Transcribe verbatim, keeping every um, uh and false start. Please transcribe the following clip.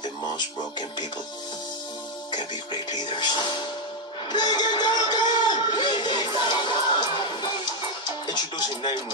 The most broken people can be great leaders. Introducing Nameless.